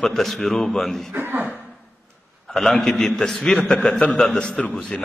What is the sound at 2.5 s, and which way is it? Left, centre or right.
A man's voice, centre.